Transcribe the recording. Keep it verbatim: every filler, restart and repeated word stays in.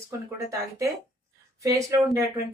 చేసుకుని కూడా తాగితే ఫేస్లో ఉండేటువంటి.